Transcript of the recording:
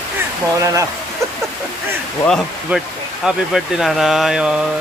Mauna na ako. Wow, happy birthday, nanay. Oh.